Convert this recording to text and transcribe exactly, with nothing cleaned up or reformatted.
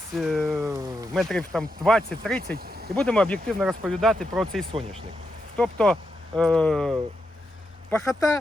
е, метрів там двадцять-тридцять і будемо об'єктивно розповідати про цей соняшник. Тобто е, пахота.